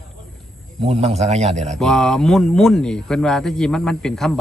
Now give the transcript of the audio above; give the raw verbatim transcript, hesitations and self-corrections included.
มูลมังสังขยาเด้ล่ะ บ่มุ่นมุ่นนี่เพิ่นว่าแตะกี้มันมันเป็นคำ